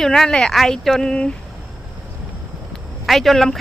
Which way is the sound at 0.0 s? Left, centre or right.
Centre.